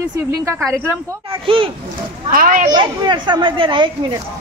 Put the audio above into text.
शिवलिंग का कार्यक्रम को। हाँ, एक मिनट समय देना, एक मिनट।